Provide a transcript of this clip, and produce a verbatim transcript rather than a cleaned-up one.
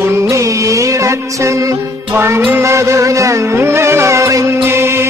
ഉണ്ണീടച്ഛൻ വന്നത് ഞങ്ങളറിഞ്ഞേ.